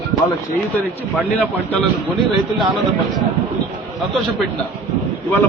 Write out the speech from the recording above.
వాళ్ళ చేయూతనిచ్చి పండిన పంటలను కొని రైతుల్ని ఆనందపరిచినారు, సంతోషపెట్టినారు. ఇవాళ.